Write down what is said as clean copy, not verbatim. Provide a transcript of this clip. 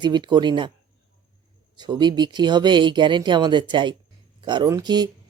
Exhibit করি না। ছবি বিক্রি হবে এই গ্যারেন্টি আমাদের চাই। কারণ কি?